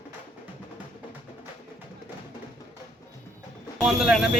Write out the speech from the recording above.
180.